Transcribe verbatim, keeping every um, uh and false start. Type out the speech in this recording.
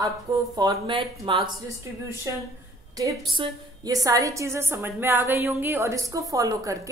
आपको format, marks distribution, tips, ये सारी चीजें समझ में आ गई होंगी और इसको फॉलो करके।